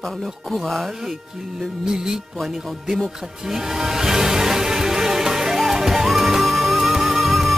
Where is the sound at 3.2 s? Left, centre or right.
Centre.